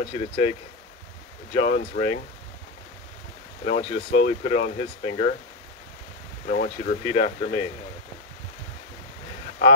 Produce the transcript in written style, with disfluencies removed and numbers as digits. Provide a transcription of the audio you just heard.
Want you to take John's ring, and I want you to slowly put it on his finger, and I want you to repeat after me.